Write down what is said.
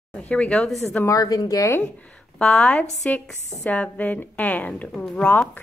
So here we go. This is the Marvin Gaye. 5, 6, 7, and rock.